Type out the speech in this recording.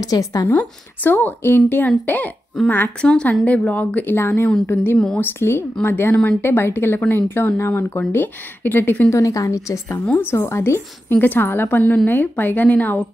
చేస్తాను. సో ఏంటి అంటే maximum Sunday vlog ఇలానే ఉంటుంది. మోస్ట్లీ మధ్యాహ్నం అంటే బయటికి వెళ్ళకుండా ఇంట్లో ఉన్నామనుకోండి, ఇట్లా టిఫిన్తోనే కానిచ్చేస్తాము. సో అది ఇంకా చాలా పనులు ఉన్నాయి. పైగా నేను ఆ